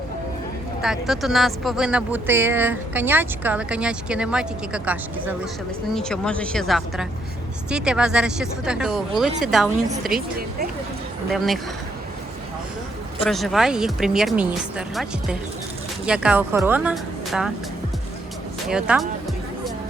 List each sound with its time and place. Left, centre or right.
0.8 s speech: centre
10.2 s speech: right
11.3 s speech: centre
13.2 s speech: centre
18.7 s speech: centre